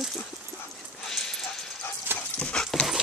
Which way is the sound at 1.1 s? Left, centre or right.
Centre.